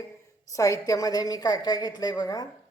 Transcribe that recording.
साहित्यामध्ये मी काय काय घेतलं आहे बघा.